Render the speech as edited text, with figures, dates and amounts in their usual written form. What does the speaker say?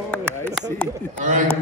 I see. All right.